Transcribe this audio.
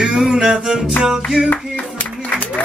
Do nothing till you hear from me.